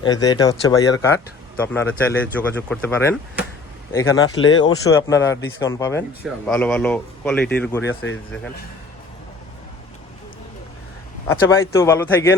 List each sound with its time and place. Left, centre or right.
0.0 s speech: centre
4.4 s speech: left
4.6 s speech: centre
7.9 s speech: left
11.3 s speech: centre